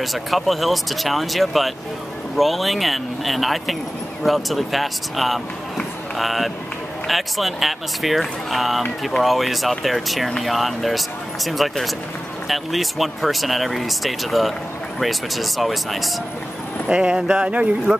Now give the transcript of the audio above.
There's a couple hills to challenge you, but rolling and I think relatively fast. Excellent atmosphere. People are always out there cheering you on, and seems like there's at least one person at every stage of the race, which is always nice. And I know you look